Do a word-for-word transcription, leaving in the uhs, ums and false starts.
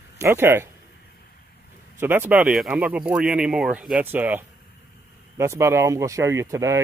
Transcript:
Okay, so that's about it. I'm not gonna bore you anymore. That's uh, that's about all I'm gonna show you today.